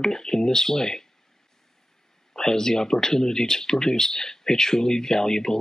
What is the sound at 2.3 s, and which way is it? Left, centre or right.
Speech, centre.